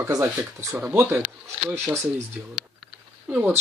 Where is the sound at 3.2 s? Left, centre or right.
Right.